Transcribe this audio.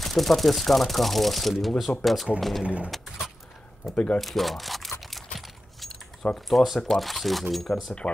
Vou tentar pescar na carroça ali. Vamos ver se eu pesco alguém ali, né? Vamos pegar aqui, ó. Só que tô C4 pra vocês aí. Não quero C4.